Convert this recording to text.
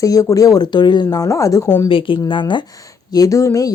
செய்யக்கூடிய ஒரு தொழில்னாலும் அது ஹோம் பேக்கிங் தாங்க. எதுவுமே.